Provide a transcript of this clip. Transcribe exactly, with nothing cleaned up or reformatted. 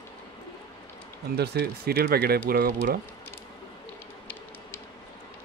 अंदर से cereal packet है पूरा का पूरा।